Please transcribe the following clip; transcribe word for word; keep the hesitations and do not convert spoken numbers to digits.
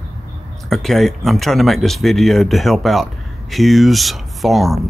Okay, I'm trying to make this video to help out Hughes Farm.